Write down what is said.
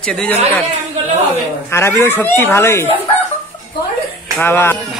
দুইজনকার। RBO সত্যি ভালোই বাবা।